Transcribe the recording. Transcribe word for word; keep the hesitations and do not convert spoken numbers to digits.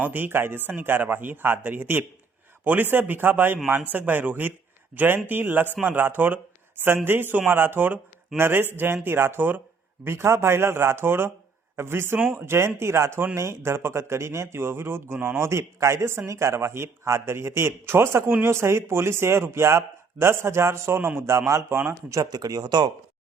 નોંધી કાયદેસરની કાર્યવાહી હાથ ધરી હતી. પોલીસે ભીખાભાઈ માનસખભાઈ રોહિત, જયંતિ લક્ષ્મણ રાઠોડ, સંજય સોમા રાઠોડ, નરેશ જયંતિ રાઠોડ, ભીખા ભાઈલાલ રાઠોડ, વિષ્ણુ જયંતિ રાઠોડની ધરપકડ કરીને તેઓ વિરુદ્ધ ગુનો નોંધી કાયદેસરની કાર્યવાહી હાથ ધરી હતી. છ શકુનીઓ સહિત પોલીસે રૂપિયા દસ હજાર સોનો મુદ્દામાલ પણ જપ્ત કર્યો હતો.